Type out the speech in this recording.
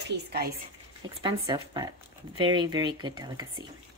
Piece, guys. Expensive, but very, very good delicacy.